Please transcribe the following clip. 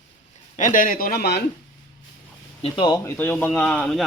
And then ito naman, ito yung mga ano niya.